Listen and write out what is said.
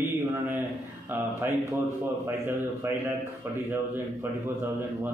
उन्होंने 544 5,000 5,40,000 44,000।